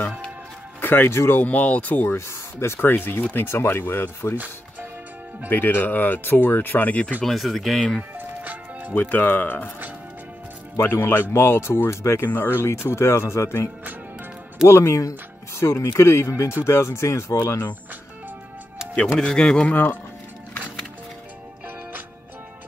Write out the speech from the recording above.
Kaijudo Mall Tours. That's crazy. You would think somebody would have the footage. They did a tour trying to get people into the game with by doing like mall tours back in the early 2000s, I think. Well, I mean, shoot, I mean, could have even been 2010s for all I know. Yeah, when did this game come out?